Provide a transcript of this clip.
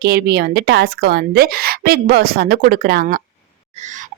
கேள்வியை வந்து டாஸ்க்கை வந்து பிக் பாஸ் வந்து கொடுக்குறாங்க.